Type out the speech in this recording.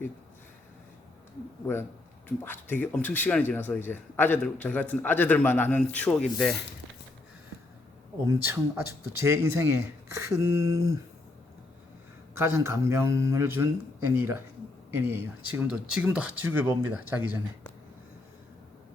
뭐야, 좀 아주 되게 엄청 시간이 지나서 이제 아재들, 저희 같은 아재들만 아는 추억인데 엄청 아직도 제 인생에 큰 가장 감명을 준 애니예요. 지금도 즐겨봅니다. 자기 전에.